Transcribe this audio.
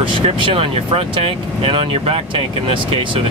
Prescription on your front tank and on your back tank in this case, so the